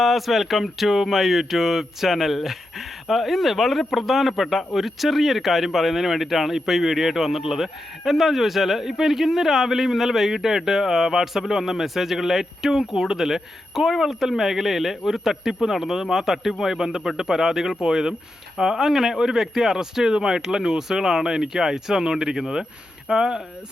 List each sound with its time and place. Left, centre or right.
0.0 s speech: centre